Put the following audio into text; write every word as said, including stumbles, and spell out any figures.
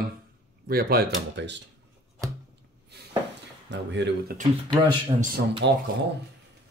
Reapply the thermal paste. Now we hit it with a toothbrush and some alcohol.